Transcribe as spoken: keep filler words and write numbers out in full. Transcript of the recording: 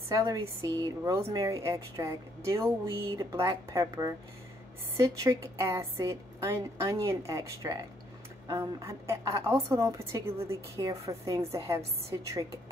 Celery seed, rosemary extract, dill weed, black pepper, citric acid, onion extract. Um, I, I also don't particularly care for things that have citric